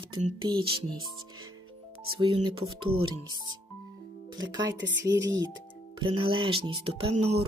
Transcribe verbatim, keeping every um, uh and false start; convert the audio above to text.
Автентичність, свою неповторність. Плекайте свій рід, приналежність до певного.